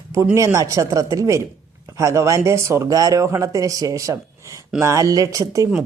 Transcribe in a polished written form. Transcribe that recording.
പുണ്യനക്ഷത്രത്തിൽ വരും. ഭഗവാന്റെ സ്വർഗാരോഹണത്തിന് ശേഷം 4,30,000.